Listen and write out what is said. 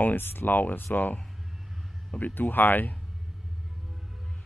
Is loud as well, a bit too high.